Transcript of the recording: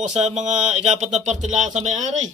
Sa mga ikapat na parte lang sa may-ari.